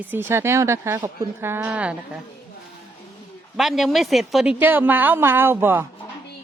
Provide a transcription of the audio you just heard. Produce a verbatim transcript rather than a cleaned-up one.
ซี Channel นะคะ ขอบคุณค่ะนะคะ บ้านยังไม่เสร็จเฟอร์นิเจอร์มาเอามาเอาบ่